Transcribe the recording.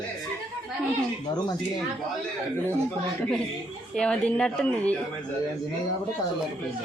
బరువు మంచిగానే ఉంది. ఏమో తిన్నట్టుంది ఇది. ఏం తినదు కాబట్టి కదలలేకపోయింది.